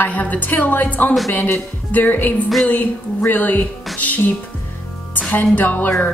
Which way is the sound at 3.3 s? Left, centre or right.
Left.